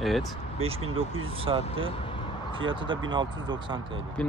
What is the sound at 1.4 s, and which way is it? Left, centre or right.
Speech, centre.